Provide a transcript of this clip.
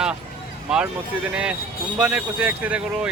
ಮಾಡಿ ಮುಗಿಸಿದ್ದೀನಿ. ತುಂಬಾನೇ ಖುಷಿ ಆಗ್ತಿದೆ ಗುರು.